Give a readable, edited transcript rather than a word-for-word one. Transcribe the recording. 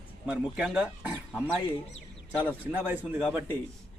మరి ముఖ్యంగా అమ్మాయి చాలా చిన్న వయసు ఉంది కాబట్టి.